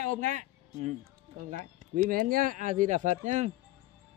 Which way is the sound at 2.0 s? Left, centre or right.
Right.